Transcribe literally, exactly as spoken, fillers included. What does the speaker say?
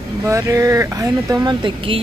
Butter. Ay, no tengo mantequilla.